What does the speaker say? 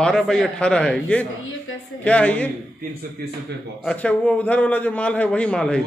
12 by 18 है। ये क्या है ये? 330 रुपये बॉक्स। अच्छा, वो उधर वाला जो माल है वही माल है।